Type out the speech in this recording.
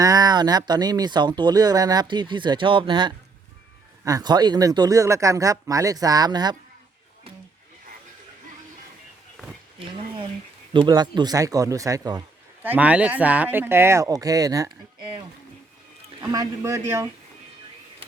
อ้าวนะครับ ตอนนี้มี 2 ตัวเลือกแล้วนะครับ ที่พี่เสือชอบนะฮะอ่ะขออีกหนึ่งตัวเลือกแล้วกันครับ หมายเลข3นะครับ สีน้ำเงิน ดูไซส์ก่อนดูไซส์ก่อน หมายเลข3 XL โอเคนะฮะ XL เอามาเบอร์เดียว